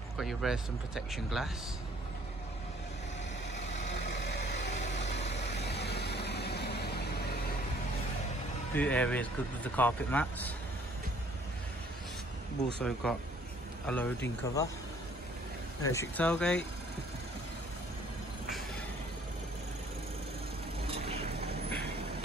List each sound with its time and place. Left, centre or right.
0.2 s speech: centre
4.2 s vehicle: left
8.7 s speech: centre
12.6 s speech: centre
15.8 s speech: centre
20.9 s vehicle: right